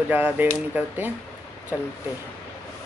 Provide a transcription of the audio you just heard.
ज़्यादा देर नहीं करते, चलते हैं।